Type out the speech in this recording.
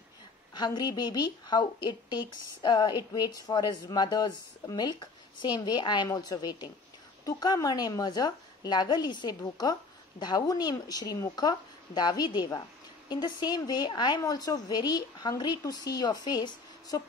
Hungry baby, how it waits for his mother's milk. Same way I am also waiting. तुका म्हणे मज लागलीसे भूक, धावुनी श्रीमुख दावी देवा. In the same way, I am also very hungry to see your face. So